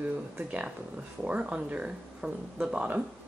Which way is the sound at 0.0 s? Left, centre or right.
Right.